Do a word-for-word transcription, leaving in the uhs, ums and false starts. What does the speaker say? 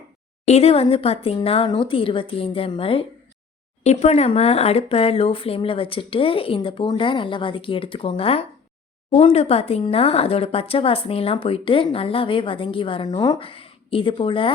இது வந்து பார்த்திங்கன்னா நூற்றி இருபத்தி ஐந்து எம்எல். இப்போ நம்ம அடுப்பை லோ ஃப்ளேமில் வச்சுட்டு இந்த பூண்டை நல்லா வதக்கி எடுத்துக்கோங்க. பூண்டு பார்த்திங்கன்னா அதோட பச்சை வாசனையெல்லாம் போயிட்டு நல்லாவே வதங்கி வரணும். இது போல்.